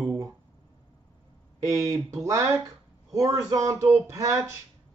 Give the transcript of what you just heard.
A black horizontal patch.